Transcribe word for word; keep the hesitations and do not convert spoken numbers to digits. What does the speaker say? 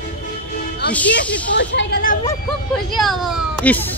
Obviously পৌঁছায় গেলে আমরা খুব খুশি হব। ইস।